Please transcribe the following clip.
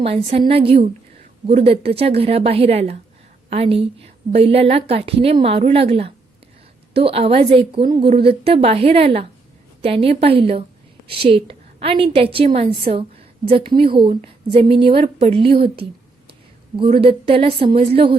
माणसांना घेऊन गुरुदत्ताच्या घराबाहेर आला आणि बैलाला काठीने मारू लागला. तो आवाज ऐकून गुरुदत्त बाहेर आला. त्याने पाहिलं, शेठ आणि त्याचे माणसं जखमी होऊन जमिनीवर पडली होती. गुरुदत्ताला समजलं.